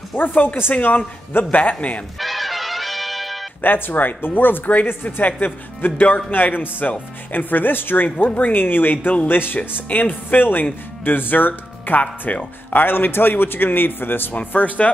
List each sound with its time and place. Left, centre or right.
0.2 s a man's voice: left
2.1 s music: centre
3.6 s a man's voice: left
12.8 s a man's voice: left